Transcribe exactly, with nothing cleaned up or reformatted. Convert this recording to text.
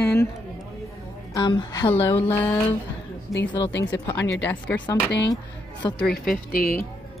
Um, Hello Love, these little things you put on your desk or something. So three fifty.